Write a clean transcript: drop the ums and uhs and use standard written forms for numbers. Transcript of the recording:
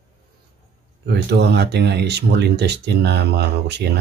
So ito ang ating small intestine na mga kakusina.